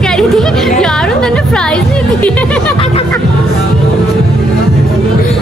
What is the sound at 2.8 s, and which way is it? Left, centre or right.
Music, centre.